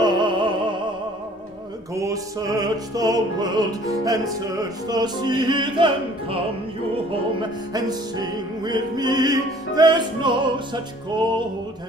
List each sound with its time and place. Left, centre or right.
0.0 s music: centre
2.0 s music: centre